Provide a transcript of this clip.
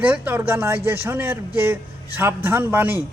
Health অর্গানাইজেশনের যে সাবধান বাণী।